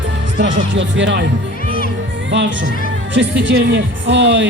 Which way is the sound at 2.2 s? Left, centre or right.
Right.